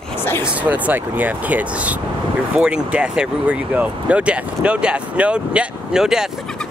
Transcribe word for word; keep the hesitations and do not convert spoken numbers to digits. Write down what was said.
This is what it's like when you have kids. You're avoiding death everywhere you go. No death, no death, no, ne no death.